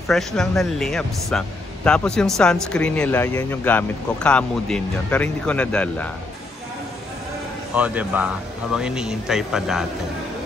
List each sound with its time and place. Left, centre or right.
0.1 s speech: centre
7.7 s speech: centre